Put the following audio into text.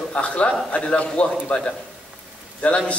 Akhlak adalah buah ibadah. Dalam